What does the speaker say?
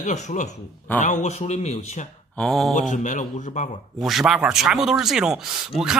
个数了数，然后我手里没有钱，我只买了58块。 58块，全部都是这种，我看。